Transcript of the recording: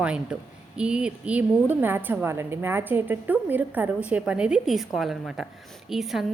Point. ఈ మూడు match అవ్వాలండి. మ్యాచ్ అయ్యేటట్టు మీరు కర్వ్ షేప్ అనేది తీసుకోవాలన్నమాట. ఈ సన్న.